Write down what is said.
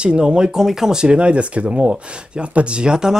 身の思い込みかもしれないですけども、やっぱ地頭。